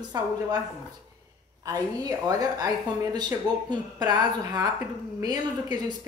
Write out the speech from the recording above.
Saúde ao Ar Livre. Aí, olha, a encomenda chegou com um prazo rápido, menos do que a gente